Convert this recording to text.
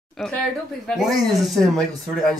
Oh. Claire, don't be very. Why does it say Michael's 30? I'm